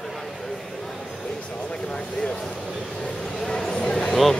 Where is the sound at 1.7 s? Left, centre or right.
Left.